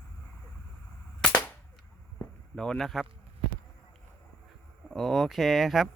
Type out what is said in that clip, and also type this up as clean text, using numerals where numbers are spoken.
โดนนะครับ โอเคครับ